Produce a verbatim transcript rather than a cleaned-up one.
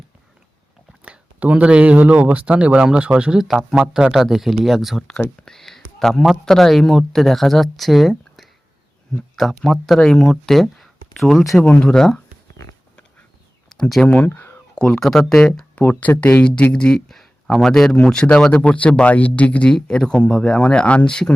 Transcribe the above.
তো বন্ধুরা, এই হলো অবস্থান। এবার আমরা সরাসরি তাপমাত্রাটা দেখে নিই এক ঝটকায়। তাপমাত্রা এই মুহূর্তে দেখা যাচ্ছে, তাপমাত্রা এই মুহূর্তে চলছে বন্ধুরা, যেমন কলকাতাতে পড়ছে তেইশ ডিগ্রি, আমাদের মুর্শিদাবাদে পড়ছে বাইশ ডিগ্রি, এরকমভাবে মানে আংশিক।